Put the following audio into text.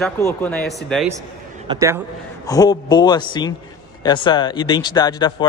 Já colocou na S10, até roubou assim essa identidade da Ford.